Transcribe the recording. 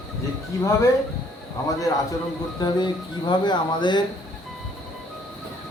যে কিভাবে আমাদের আচরণ করতে হবে, কিভাবে আমাদের।